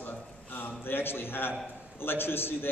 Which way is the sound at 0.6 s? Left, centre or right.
Left.